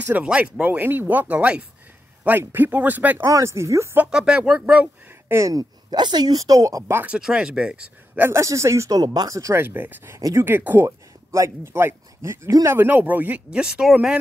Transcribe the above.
Of life, bro. Any walk of life. Like, people respect honesty. If you fuck up at work, bro, and let's say you stole a box of trash bags. Let's just say you stole a box of trash bags and you get caught. Like you never know, bro. Your store manager.